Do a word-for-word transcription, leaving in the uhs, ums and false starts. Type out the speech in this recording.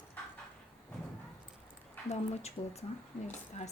Damla çikolata ne isterseniz.